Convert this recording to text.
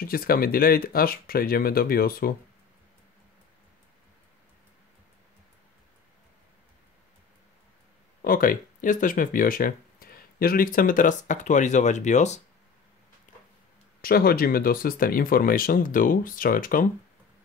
Przyciskamy Delete, aż przejdziemy do BIOSu. OK, jesteśmy w BIOSie. Jeżeli chcemy teraz aktualizować BIOS, przechodzimy do System Information w dół strzałeczką.